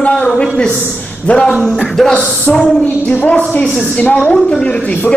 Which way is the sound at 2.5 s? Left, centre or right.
Left.